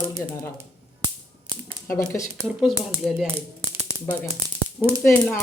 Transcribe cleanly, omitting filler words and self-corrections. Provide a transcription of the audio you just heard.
घेणार आहोत. हा बघा, कशी खरपूस भाजलेली आहे बघा, उडते ना.